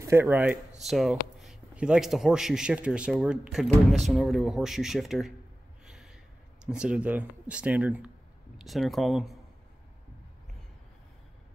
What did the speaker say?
Fit right, so he likes the horseshoe shifter, so we're converting this one over to a horseshoe shifter instead of the standard center column.